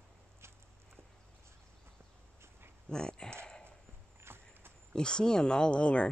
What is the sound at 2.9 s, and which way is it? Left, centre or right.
Speech, centre.